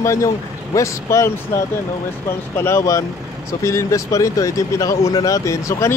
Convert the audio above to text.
Naman yung West Palms natin, no? West Palms, Palawan. So Filinvest pa rin to. Ito yung pinakauna natin. So kanina